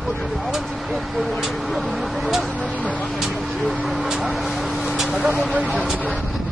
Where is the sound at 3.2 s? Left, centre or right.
Centre.